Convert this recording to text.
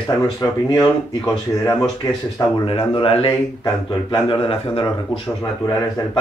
Esta es nuestra opinión y consideramos que se está vulnerando la ley, tanto el Plan de Ordenación de los Recursos Naturales del